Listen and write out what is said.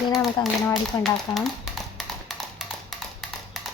നമുക്ക് അംഗനവാടി കൊണ്ടാക്കണം.